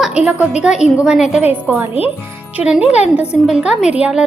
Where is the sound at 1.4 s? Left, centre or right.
Right.